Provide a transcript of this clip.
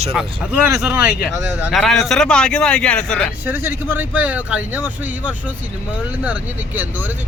അത് അനശ്വര നായിക. അതെ. കാരണം അനശ്വര ഭാഗ്യ നായിക അനശ്വര. അനശ്വര ശരിക്കും പറഞ്ഞാ ഇപ്പൊ കഴിഞ്ഞ വർഷം ഈ വർഷവും സിനിമകളിൽ നിറഞ്ഞു നിൽക്കുക. എന്തോരം.